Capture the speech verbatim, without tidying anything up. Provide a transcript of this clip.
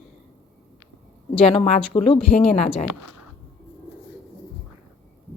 যেন মাছগুলো ভেঙে না যায়।